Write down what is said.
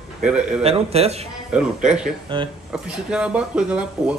Era um teste. Era um teste, é? É. Eu pensei que era maconha aquela porra.